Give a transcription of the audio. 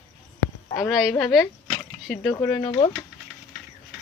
আমরা এইভাবে সিদ্ধ করে নেব।